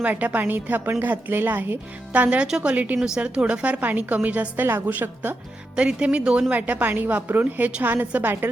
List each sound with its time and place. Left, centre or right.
0.0 s a woman's voice: right
2.1 s a woman's voice: right
5.7 s speech: centre
6.5 s a woman's voice: right